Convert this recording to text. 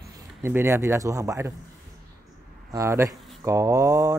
Nên bên em thì đa số hàng bãi thôi. Đây có.